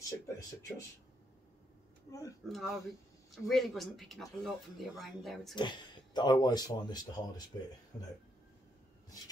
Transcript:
Bit of citrus. No, I really wasn't picking up a lot from the aroma there at all. I always find this the hardest bit, isn't it? It's